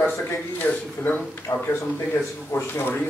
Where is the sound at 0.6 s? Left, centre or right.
Left.